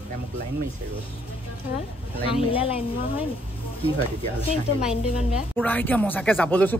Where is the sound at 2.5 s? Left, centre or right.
Left.